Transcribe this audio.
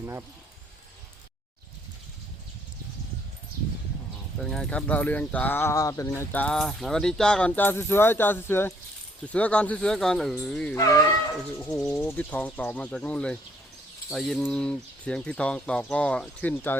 นะครับ เป็นไงครับดาวเรืองจ้าเป็นไงจ้าไหนสวัสดีจ้าก่อนจ้าสวยๆจ้าสวยๆสวยๆก่อนสวยๆก่อนเออ โอ้โหพี่ทองตอบมาจากนู่นเลย ได้ยินเสียงพี่ทองตอบก็ชื่นใจ